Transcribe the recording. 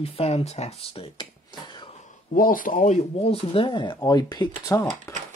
Fantastic. Whilst I was there, I picked up